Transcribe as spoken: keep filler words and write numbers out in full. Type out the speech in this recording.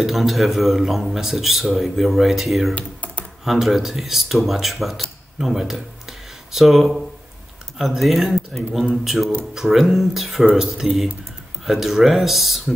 I don't have a long message, so I will write here hundred is too much, but no matter. So at the end I want to print first the address.